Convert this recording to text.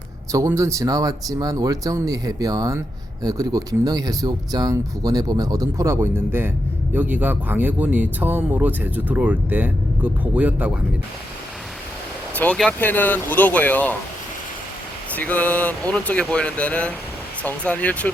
조금 전 지나왔지만 월정리 해변 그리고 김릉 해수욕장 부근에 보면 어등포라고 있는데 여기가 광해군이 처음으로 제주 들어올 때 그 포구였다고 합니다. 저기 앞에는 우도고요. 지금 오른쪽에 보이는 데는 성산 일출.